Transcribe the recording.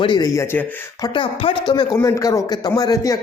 મળી રહ્યા છે. ફટાફટ તમે કોમેન્ટ કરો કે તમારે ત્યાં.